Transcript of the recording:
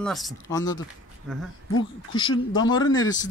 Anlarsın. Anladım. Hı hı. Bu kuşun damarı neresi?